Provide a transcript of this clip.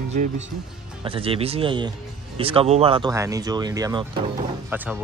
JBC। अच्छा JBC है ये। इसका वो वाला तो है नहीं जो इंडिया में होता है वो। अच्छा।